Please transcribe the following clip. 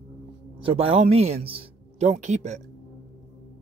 So by all means, don't keep it.